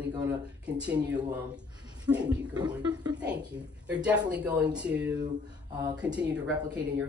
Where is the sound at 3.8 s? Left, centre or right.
Centre.